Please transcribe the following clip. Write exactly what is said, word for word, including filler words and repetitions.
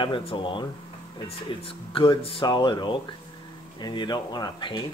Cabinets alone. It's, it's good solid oak, and you don't wanna paint.